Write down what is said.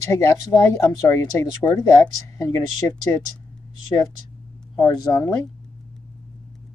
Take the absolute value, I'm sorry, you take the square root of x, and you're going to shift horizontally.